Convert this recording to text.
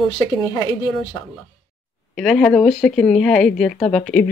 الشكل النهائي ديالو ان شاء الله. إذا هذا هو الشكل النهائي ديال طبق.